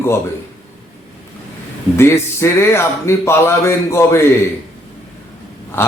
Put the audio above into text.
কবে? দেশ ছেড়ে আপনি পালাবেন কবে?